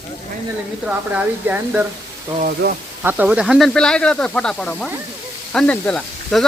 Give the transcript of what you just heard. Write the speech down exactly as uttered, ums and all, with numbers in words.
Finally મિત્રો, આપણે આવી ગયા અંદર. તો જો, આ તો બધા હંદન પેલા આવી ગયા તો ફોટા પાડવામાં હંદન પેલા તો જો.